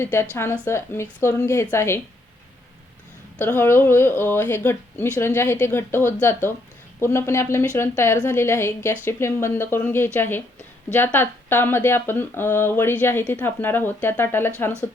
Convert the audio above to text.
त्या छान असं मिक्स करून घ्यायचं आहे. तर हळूहळू हे मिश्रण जे आहे ते घट्ट होत जातं. पूर्णपणे आपलं मिश्रण तयार झालेले आहे. गॅसची फ्लेम बंद करून घ्यायची आहे. ज्या ताटामध्ये आपण वडी जी आहे ती थापणार आहोत त्या ताटाला छान असं